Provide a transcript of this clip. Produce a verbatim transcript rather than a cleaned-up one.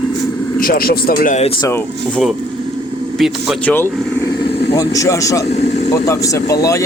Чаша вставляється в під котел. Вон чаша, отак все палає.